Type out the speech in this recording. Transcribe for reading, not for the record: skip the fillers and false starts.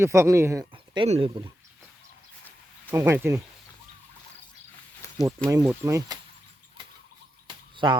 อยู่ฝั่งนี้ฮะ เต็มเลยบัดนี้ ทำไงทีนี้ หมดไหม หมดไหม สา